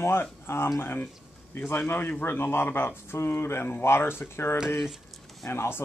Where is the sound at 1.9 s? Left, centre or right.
Left.